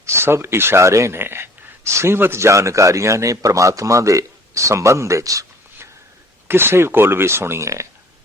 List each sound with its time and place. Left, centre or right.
0.0 s speech: right
6.5 s speech: right